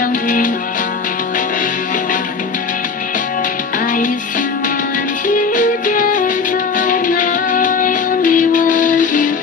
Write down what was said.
Counting on. I used to want you dead, but now I only want you.